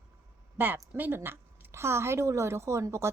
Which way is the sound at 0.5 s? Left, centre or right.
Right.